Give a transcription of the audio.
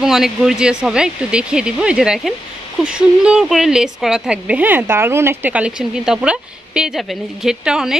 এবং অনেক গর্জিয়াস হবে, একটু দেখিয়ে দিব। এই যে দেখেন খুব সুন্দর করে লেস করা থাকবে। হ্যাঁ, দারুণ একটা কালেকশন কিন্তু আপনারা পেয়ে যাবেন। ঘেরটা অনেক।